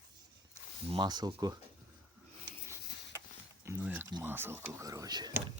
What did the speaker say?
Маселко. Ну як маселко, короче.